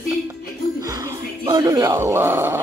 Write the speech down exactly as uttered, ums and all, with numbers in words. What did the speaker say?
Aduh ya Allah.